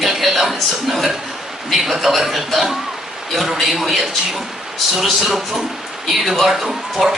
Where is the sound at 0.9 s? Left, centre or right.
Centre.